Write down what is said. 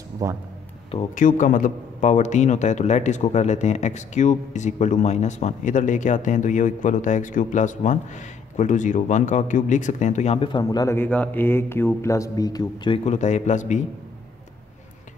1। तो क्यूब का मतलब पावर 3 होता है, तो लेट इसको कर लेते हैं x cube is equal to -1। इधर लेके आते हैं तो ये इक्वल होता है x cube plus 1 equal to 0। 1 का क्यूब लिख सकते हैं, तो यहाँ पे फार्मूला लगेगा a cube plus b cube जो इक्वल होता है ए प्लस बी।